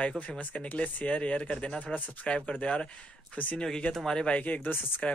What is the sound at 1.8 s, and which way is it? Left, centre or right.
Speech, left.